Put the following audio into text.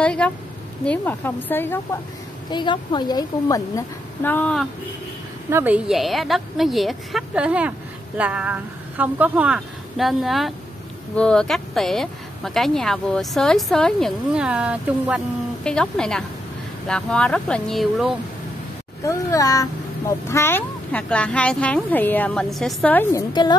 Xới gốc, nếu mà không xới gốc á, cái gốc hoa giấy của mình nó bị rẻ đất, nó rẻ khắt rồi ha, là không có hoa. Nên vừa cắt tỉa mà cả nhà vừa xới xới những chung quanh cái gốc này nè, là hoa rất là nhiều luôn. Cứ một tháng hoặc là 2 tháng thì mình sẽ xới những cái lớp.